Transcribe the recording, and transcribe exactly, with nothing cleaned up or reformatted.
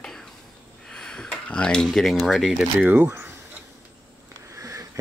I'm getting ready to do.